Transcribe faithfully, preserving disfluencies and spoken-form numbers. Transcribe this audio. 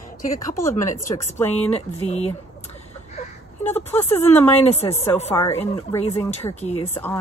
Take a couple of minutes to explain the, you know, the pluses and the minuses so far in raising turkeys on.